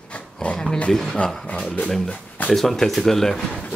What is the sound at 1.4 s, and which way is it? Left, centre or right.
Speech, left.